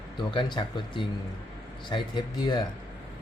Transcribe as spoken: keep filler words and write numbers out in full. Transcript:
ตัวกั้นฉากตัวจริงใช้เทปเยื่อ